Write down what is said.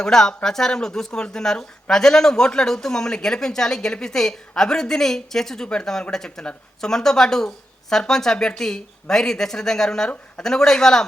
కూడా ప్రచారంలో దూసుకువెళ్తున్నారు. ప్రజలను ఓట్లు అడుగుతూ మమ్మల్ని గెలిపించాలి, గెలిపిస్తే అభివృద్ధిని చేసి చూపెడతామని కూడా చెప్తున్నారు. సో మనతో పాటు సర్పంచ్ అభ్యర్థి బైరి దశరథం గారు ఉన్నారు. అతను కూడా ఇవాళ